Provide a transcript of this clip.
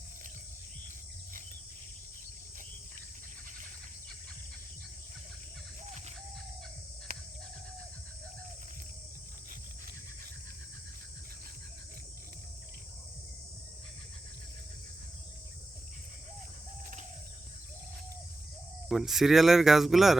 সিরিয়ালের গাছগুলা।